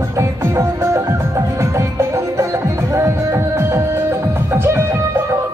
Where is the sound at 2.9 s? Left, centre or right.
Right.